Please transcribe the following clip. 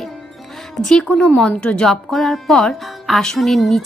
যে কোনো মন্ত্র জপ করার পর আসনের নিচে।